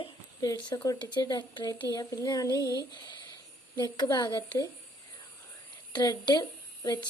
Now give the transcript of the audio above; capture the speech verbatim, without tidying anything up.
ബീഡ്സൊക്കെ ഒട്ടിച്ച് ഡെക്കറേറ്റ് ചെയ്യുക. പിന്നെ ഞാൻ ഈ നെക്ക് ഭാഗത്ത് ത്രെഡ് വെച്ച്.